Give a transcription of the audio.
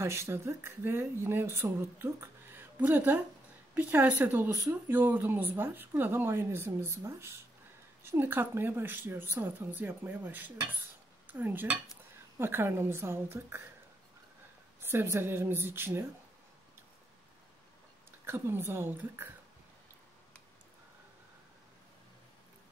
Haşladık ve yine soğuttuk. Burada bir kase dolusu yoğurdumuz var. Burada mayonezimiz var. Şimdi katmaya başlıyoruz. Salatamızı yapmaya başlıyoruz. Önce makarnamızı aldık. Sebzelerimizi içine. Kabımızı aldık.